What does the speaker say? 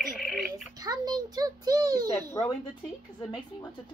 Is coming to tea. You said throwing the tea? Because it makes me want to